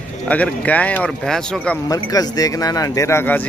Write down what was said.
अगर गाय और भैंसों का मरकज़ देखना है ना, डेरा गाजी।